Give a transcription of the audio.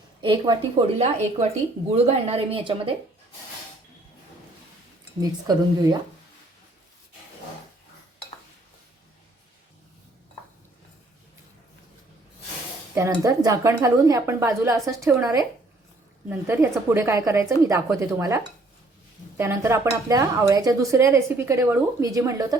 एक वाटी फोडीला एक वाटी गूळ घालणार आहे मी याच्यामध्ये. मिक्स करून घेऊया. त्यानंतर झाकण घालून हे आपण बाजूला असंच ठेवणार आहे. नंतर ह्याचं पुढे काय करायचं मी दाखवते तुम्हाला. त्यानंतर आपण आपल्या आवळ्याच्या दुसऱ्या रेसिपीकडे वळू. मी जे म्हणलं होतं.